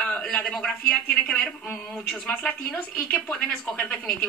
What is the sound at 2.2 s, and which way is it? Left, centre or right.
Speech, centre.